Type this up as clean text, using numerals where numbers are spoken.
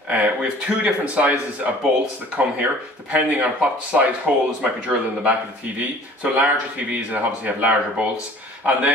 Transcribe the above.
We have two different sizes of bolts that come here, depending on what size holes might be drilled in the back of the TV. So larger TVs obviously have larger bolts. And then